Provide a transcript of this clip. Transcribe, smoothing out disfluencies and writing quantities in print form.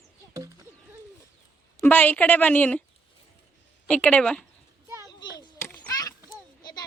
ಬಾ, ಈ ಕಡೆ ಬಾ, ನೀನು ಈ ಕಡೆ ಬಾ.